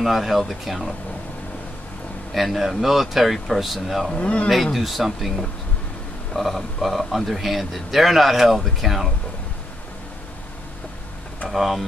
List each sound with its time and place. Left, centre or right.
0.0 s speech: centre
2.3 s speech: centre
4.2 s speech: left
4.7 s speech: centre
11.4 s speech: centre